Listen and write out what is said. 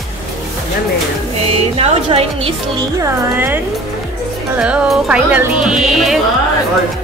Yummy. Okay, now joining is Leon. Hello, finally.